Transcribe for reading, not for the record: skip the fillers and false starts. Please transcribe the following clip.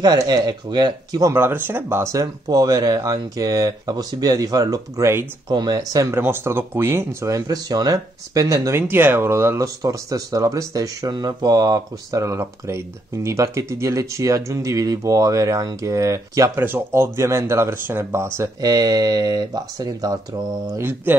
È ecco che chi compra la versione base può avere anche la possibilità di fare l'upgrade, come sempre mostrato qui in sovraimpressione. Spendendo 20 euro dallo store stesso della PlayStation può acquistare l'upgrade. Quindi i pacchetti DLC aggiuntivi li può avere anche chi ha preso ovviamente la versione base. E basta, nient'altro.